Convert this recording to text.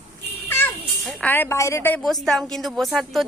আর বাইরেটাই বসতাম, কিন্তু বসার তো।